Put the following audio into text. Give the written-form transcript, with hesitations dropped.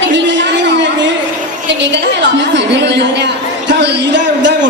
ไม่มีไม่มีเพลงนี้ อย่างนี้ก็ได้เหรอ พี่สิไม่ เลยนะเนี่ย ถ้าอย่างนี้ได้หมด.